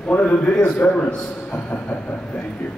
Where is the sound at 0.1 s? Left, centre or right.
Left.